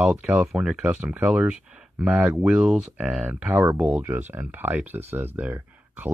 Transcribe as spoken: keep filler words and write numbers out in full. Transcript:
California custom colors, mag wheels, and power bulges and pipes, it says there.